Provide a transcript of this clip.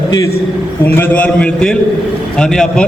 नक्कीच उमेदवार मिळतील आणि आपण.